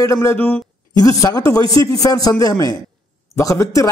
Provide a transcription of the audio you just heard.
లేదు? ఇది సగటు వైసీపీ ఫ్యాన్ సందేహమే. ఒక వ్యక్తి.